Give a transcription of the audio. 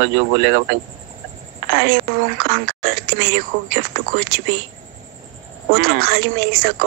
जो बोलेगा भाई। अरे वो कहाँ करते मेरे को गिफ्ट कुछ भी, वो तो खाली मेरे साथ।